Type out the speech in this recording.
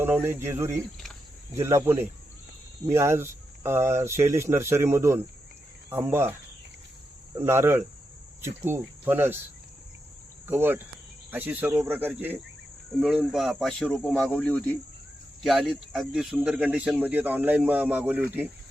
सोनवणे, जेजुरी, जिल्हा पुणे. मी आज शैलेश नर्सरीमधून आंबा, नारळ, चिक्कू, फणस, कवट अशी सर्व प्रकारचे मिळून 500 रोपं मागवली होती. ती आली अगदी सुंदर कंडिशनमध्ये, ऑनलाईन मागवली होती.